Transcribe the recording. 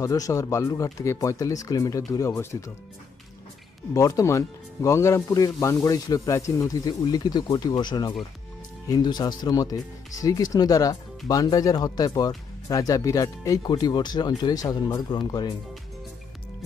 সদর শহর বালুরঘাট থেকে 45 কিলোমিটার দূরে অবস্থিত। বর্তমান গঙ্গারামপুরের বানগড়ে ছিল প্রাচীন নথিতে উল্লিখিত কোটিবর্ষনগর। হিন্দু শাস্ত্র মতে শ্রীকৃষ্ণ দ্বারা বানরাজার হত্যার পর রাজা বিরাট এই কোটিবর্ষের অঞ্চলেই শাসনভার গ্রহণ করেন।